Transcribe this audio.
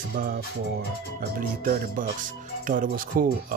Buy for I believe 30 bucks. Thought it was cool.